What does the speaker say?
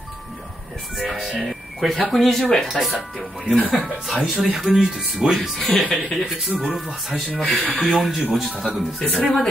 ですね。これ120ぐらい叩いたって思い。でも最初で120ってすごいですよ。いやいやいや。普通ゴルフは最初にまず140、50叩くんですけど。それまで。